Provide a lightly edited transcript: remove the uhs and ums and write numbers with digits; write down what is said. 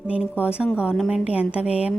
దీనికోసం గవర్నమెంట్ ఎంత వ్యయం